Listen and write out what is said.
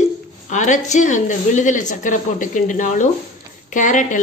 அரைச்சி அந்த விழுதில் சர்க்கரை போட்டு கிண்டினாலும் கேரட்.